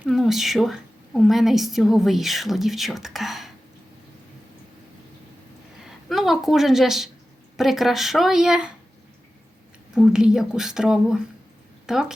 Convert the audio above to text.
Ну, що у мене із цього вийшло, дівчатка. Ну, а кожен же ж прикрашає будь-яку страву. Так.